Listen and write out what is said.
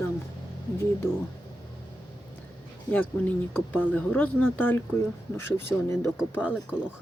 Там відео, як ми нині копали город з Наталькою. Ну, ще все не докопали коло.